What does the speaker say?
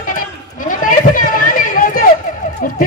మనం వేసినామా అని ఈరోజు.